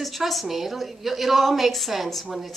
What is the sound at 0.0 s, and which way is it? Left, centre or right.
A woman's voice, centre.